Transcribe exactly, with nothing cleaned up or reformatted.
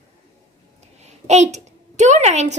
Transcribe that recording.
Eight. Two nines.